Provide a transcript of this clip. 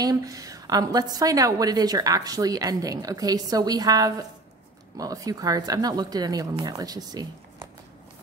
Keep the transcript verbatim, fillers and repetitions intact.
Um, let's find out what it is you're actually ending. Okay, so we have, well, a few cards. I've not looked at any of them yet. Let's just see.